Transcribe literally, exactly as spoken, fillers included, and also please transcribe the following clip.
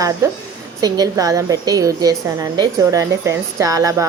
Single పాదం పెట్టి use చేశానండి. చూడండి ఫ్రెండ్స్, చాలా బాగా.